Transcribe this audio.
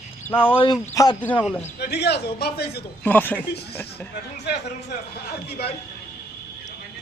না, ওই পারতেছে না বলে। ঠিক আছে, ও মাপ চাইছে তো। রুলসে আছে, রুলসে আছে। আর কি ভাই?